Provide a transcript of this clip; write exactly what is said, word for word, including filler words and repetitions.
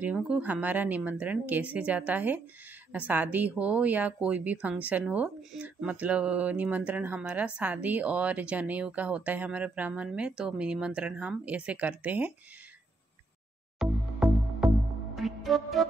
रही हूँ कि हमारा निमंत्रण कैसे जाता है। शादी हो या कोई भी फंक्शन हो, मतलब निमंत्रण हमारा शादी और जनेऊ का होता है हमारे ब्राह्मण में, तो निमंत्रण हम ऐसे करते हैं।